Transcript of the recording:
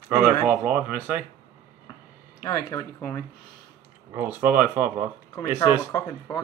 Robbo 5 Live, MSC. I don't care what you call me. Well, it's Robbo 5 Live. Call me Carol the Cockhead before.